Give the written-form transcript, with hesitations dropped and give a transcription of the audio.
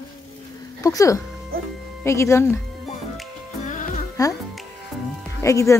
पुग्छु? ए गीत गाउनु न। हँ? ए गीत।